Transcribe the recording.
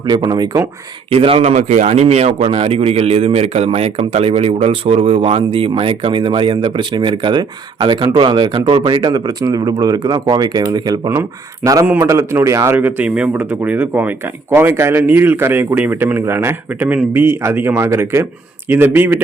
Play பண்ண வைக்கும். இதனால் நமக்கு அனிமியாவுக்கான அறிகுறிகள் எதுவுமே இருக்காது. மயக்கம், தலைவலி, உடல் சோர்வு, வாந்தி, மயக்கம் இந்த மாதிரி எந்த பிரச்சனையுமே இருக்காது. அதை கண்ட்ரோல் பண்ணிவிட்டு அந்த பிரச்சனை விடுபடுவதற்கு தான் கோவைக்காய் வந்து ஹெல்ப் பண்ணும். நரம்பு மண்டலத்தினுடைய ஆரோக்கியத்தை மேம்படுத்தக்கூடியது கோவைக்காய். கோவைக்காயில் நீரில் கரையக்கூடிய விட்டமின்களான விட்டமின் பி அதிகமாக இருக்குது. இந்த பி.